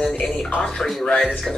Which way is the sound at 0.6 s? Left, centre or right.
Centre.